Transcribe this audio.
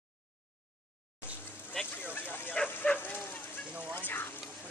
Next year I'll be on the other. You know why?